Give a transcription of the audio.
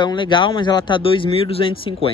Legal, mas ela tá 2.250.